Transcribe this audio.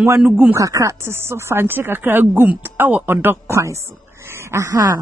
Nwa no gum kakra te so, fa nkye kakra gum ɛwɔ ɔdɔ kwan so. Aha.